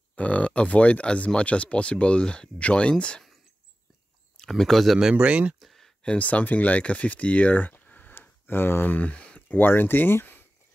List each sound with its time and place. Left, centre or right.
0.1 s speech: centre
4.4 s speech: centre
5.1 s speech: centre
5.6 s a sound: centre
6.0 s speech: centre
9.6 s speech: left